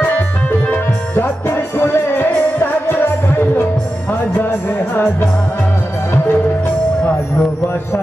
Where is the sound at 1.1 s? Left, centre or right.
Left.